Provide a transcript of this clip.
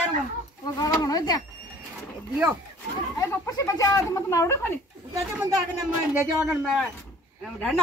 वो गाना बनो दिया। दियो। अरे तो पछे बजा तो मत नावड़े कोनी। उठा के मन आगने मैं ले जाओ मैं।